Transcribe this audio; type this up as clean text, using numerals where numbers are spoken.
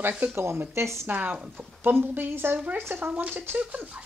But I could go on with this now and put bumblebees over it if I wanted to, couldn't I?